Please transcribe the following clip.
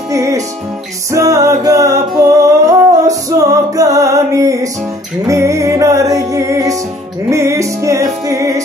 Σ' αγαπώ όσο κάνεις, μην αργείς, μη σκεφτείς.